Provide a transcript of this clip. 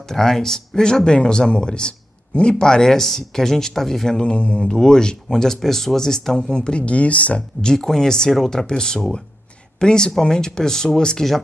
Atrás. Veja bem, meus amores, me parece que a gente está vivendo num mundo hoje onde as pessoas estão com preguiça de conhecer outra pessoa. Principalmente pessoas que já